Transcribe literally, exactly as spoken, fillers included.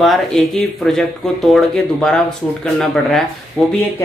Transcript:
बार एक ही प्रोजेक्ट को तोड़ के दोबारा शूट करना पड़ रहा है, वो भी एक।